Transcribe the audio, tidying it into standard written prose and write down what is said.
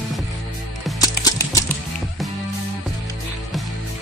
(no speech)